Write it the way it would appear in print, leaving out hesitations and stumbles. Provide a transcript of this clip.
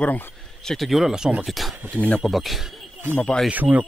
Orang sekta gyola la songba kita. Uti minap ka baki. Mapa ai shung yok.